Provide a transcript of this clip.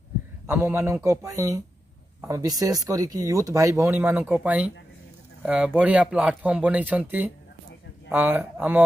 ଆମମାନଙ୍କ ପାଇଁ, ବିଶେଷ କରିକି ୟୁଥ୍ ଭାଇ ଭଉଣୀମାନଙ୍କ ପାଇଁ ବଢ଼ିଆ ପ୍ଲାଟଫର୍ମ ବନେଇଛନ୍ତି। ଆମ।